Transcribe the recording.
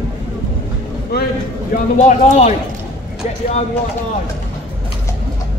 Behind the white line. Get behind the white line.